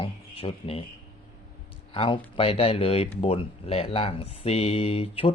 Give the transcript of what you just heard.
ชุดนี้ เอาไปได้เลยบนและล่าง 4 ชุด